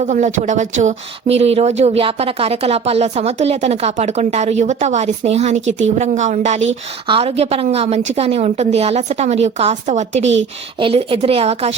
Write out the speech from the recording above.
ఉద్యోగంలో చూడవచ్చు. మీరు ఈరోజు వ్యాపార కార్యకలాపాల్లో సమతుల్యతను కాపాడుకుంటారు. యువత వారి స్నేహానికి తీవ్రంగా ఉండాలి. ఆరోగ్యపరంగా మంచిగానే ఉంటుంది. అలసట మరియు కాస్త ఒత్తిడి ఎదురే అవకాశం.